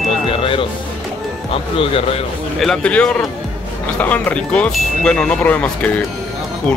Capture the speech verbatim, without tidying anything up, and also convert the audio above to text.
Los guerreros. Amplios guerreros. El anterior estaban ricos. Bueno, no probé más que uno.